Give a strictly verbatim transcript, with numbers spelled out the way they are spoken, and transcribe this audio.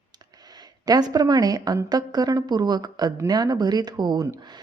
त्याचप्रमाणे अंतःकरणपूर्वक अज्ञानभरीत होऊन.